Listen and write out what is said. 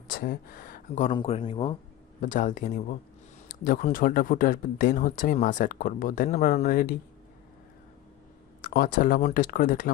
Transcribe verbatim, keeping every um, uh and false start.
হচ্ছে গরম করে নিব বা জাল দিয়ে নিব। যখন ঝোলটা ফুটে আসবে দেন হচ্ছে আমি মাছ অ্যাড করবো, দেন আমরা রান্না রেডি। ও আচ্ছা, লবণ টেস্ট করে দেখলাম।